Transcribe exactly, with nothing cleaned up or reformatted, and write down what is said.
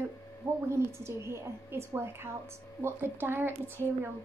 What we need to do here is work out what the direct material